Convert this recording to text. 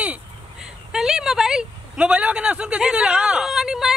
ली mobile. मोबाइलवा के ना सुन के जी गेल। मैं।